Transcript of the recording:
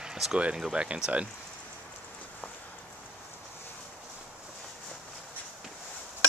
Let's go ahead and go back inside.